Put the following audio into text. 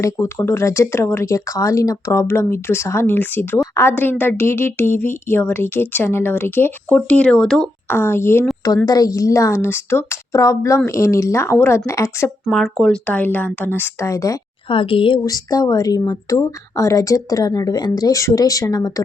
ಕೂತ್ಕೊಂಡು ರಜತ್ ರವರಿಗೆ ಕಾಲಿನ ಪ್ರಾಬ್ಲಮ್ ಇದ್ರೂ ಸಹ ನಿಲ್ಲಿಸಿದ್ರು. ಆದ್ರಿಂದ DDTV ಅವರಿಗೆ, ಚಾನೆಲ್ ಅವರಿಗೆ ಕೊಟ್ಟಿರೋದು ಏನು ತೊಂದರೆ ಇಲ್ಲ ಅನ್ನಿಸ್ತು. ಪ್ರಾಬ್ಲಮ್ ಏನಿಲ್ಲ, ಅವರು ಅದನ್ನ ಆಕ್ಸೆಪ್ಟ್ ಮಾಡ್ಕೊಳ್ತಾ ಇಲ್ಲ ಅಂತ ಅನ್ನಿಸ್ತಾ ಇದೆ. ಹಾಗೆಯೇ ಉಸ್ತುವಾರಿ ಮತ್ತು ರಜತ್ರ ನಡುವೆ, ಅಂದರೆ ಸುರೇಶ್ ಅಣ್ಣ ಮತ್ತು.